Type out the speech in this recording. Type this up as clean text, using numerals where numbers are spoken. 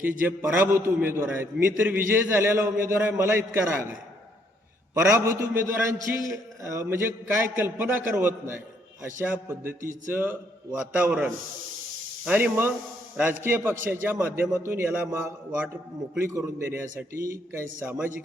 की जे पराभूत उमेदवार आहेत, मी तर विजय झालेला उमेदवार आहे, मला इतका राग आहे. पराभूत उमेदवारांची म्हणजे काय कल्पना करवत नाही अशा पद्धतीचं वातावरण. आणि मग राजकीय पक्षाच्या माध्यमातून याला वाट मोकळी करून देण्यासाठी काही सामाजिक.